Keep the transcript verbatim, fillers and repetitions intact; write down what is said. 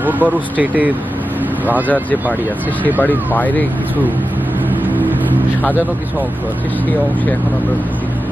জোহর Bahru স্টেটের রাজার যে বাড়ি আছে, সে বাড়ির বাইরে কিছু সাজানো কিছু অংশ আছে, সেই অংশে এখন আমরা।